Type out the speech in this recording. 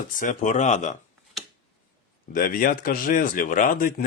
Це порада. Дев'ятка жезлів радить не.